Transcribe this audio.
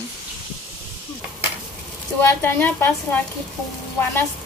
Cuacanya pas lagi panas.